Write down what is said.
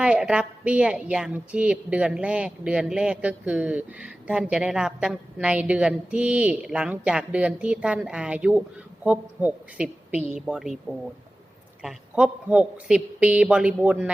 รับเบี้ยยังชีพเดือนแรก เดือนแรกก็คือท่านจะได้รับตั้งในเดือนที่หลังจากเดือนที่ท่านอายุครบ 60 ปีบริบูรณ์ ค่ะครบ 60 ปีบริบูรณ์